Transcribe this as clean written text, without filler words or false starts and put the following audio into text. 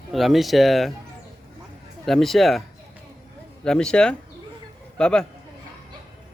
Ramisha, Ramisha, Ramisha, বাবা।